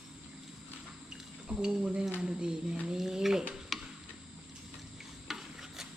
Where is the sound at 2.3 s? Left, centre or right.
Right.